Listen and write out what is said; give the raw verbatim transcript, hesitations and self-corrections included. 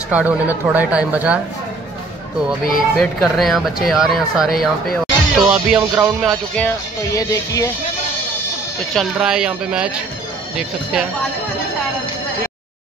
Start होने में थोड़ा ही टाइम बचा है, तो अभी वेट कर रहे हैं, बच्चे आ रहे हैं सारे यहाँ पे। तो अभी हम ग्राउंड में आ चुके हैं, तो ये देखिए तो चल रहा है यहाँ पे मैच, देख सकते हैं।